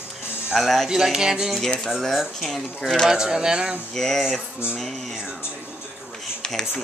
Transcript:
I like Do you like Kandi? Yes, I love Kandi girl. Do you watch Atlanta? Yes, ma'am. Casey.